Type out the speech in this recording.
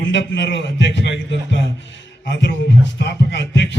ಗುಂಡಪ್ಪನವರು ಅಧ್ಯಕ್ಷರಾಗಿದ್ದಂಥ, ಆದರೂ ಸ್ಥಾಪಕ ಅಧ್ಯಕ್ಷ.